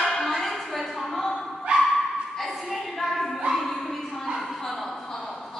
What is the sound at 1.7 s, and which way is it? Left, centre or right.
Dog, right.